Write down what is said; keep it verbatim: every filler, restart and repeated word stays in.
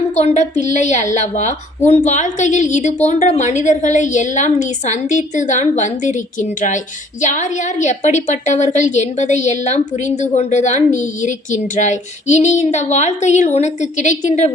கொண்ட பிள்ளை அல்லவா? உன் வாழ்க்கையில் இது போன்ற மனிதர்களை எல்லாம் நீ சந்தித்து தான் வந்திருக்கின்றாய். யார் யார் எப்படிப்பட்டவர்கள் என்பதை எல்லாம் புரிந்து கொண்டுதான் நீ இருக்கின்றாய். இனி இந்த வாழ்க்கையில் உனக்கு கிடைக்கின்ற.